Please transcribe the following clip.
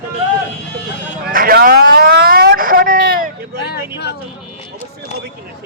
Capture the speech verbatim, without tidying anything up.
জিয়ার সৈনিক। ফেব্রুয়ারিতে নির্বাচন অবশ্যই হবে কিনা?